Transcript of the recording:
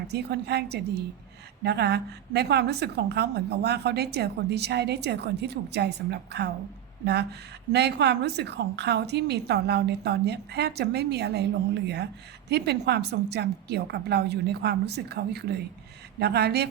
ที่ค่อนข้างจะดีนะคะ ในความรู้สึกของเขาเหมือนกับว่าเขาได้เจอคนที่ใช่ได้เจอคนที่ถูกใจสำหรับเขานะในความรู้สึกของเขาที่มีต่อเราในตอนนี้แทบจะไม่มีอะไรหลงเหลือ ที่เป็นความทรงจำเกี่ยวกับเราอยู่ในความรู้สึกเขาอีกเลยนะคะเรียก